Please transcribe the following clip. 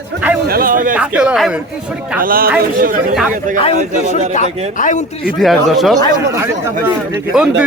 ইতিহাস দর্শক।